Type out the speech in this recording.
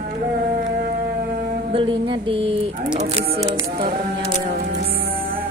Belinya di official store-nya Wellness.